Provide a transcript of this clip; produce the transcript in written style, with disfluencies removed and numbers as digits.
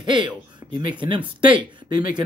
Hell. They making them stay. They making